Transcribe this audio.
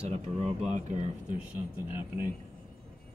Set up a roadblock or if there's something happening.